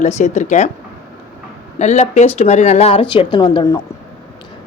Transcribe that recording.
சேர்த்துருக்கேன். நல்லா பேஸ்ட்டு மாதிரி நல்லா அரைச்சி எடுத்துன்னு வந்துடணும்.